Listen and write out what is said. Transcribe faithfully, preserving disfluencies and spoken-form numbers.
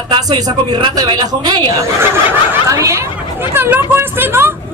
Ratazo, yo saco mi rata y bailas con ella. ¿Está bien? ¿Qué tan loco este, no?